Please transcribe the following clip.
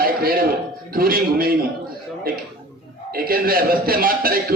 ನಾಯಕರು ಹೇಳಿದ್ರು ಕ್ಯೂರಿಂಗ್ ಮೇಯ್ನು. ಏಕೆಂದ್ರೆ ರಸ್ತೆ ಮಾಡ್ತಾರೆ.